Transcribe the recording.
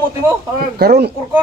Mo. Karon.